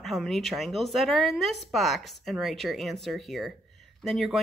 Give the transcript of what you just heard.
How many triangles that are in this box and write your answer here. Then you're going